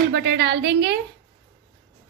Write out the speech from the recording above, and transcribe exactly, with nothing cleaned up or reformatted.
Butter डाल देंगे।